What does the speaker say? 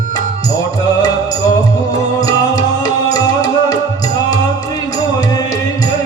হঠাৎ কখন আমার আধার রাত্রি হয়ে।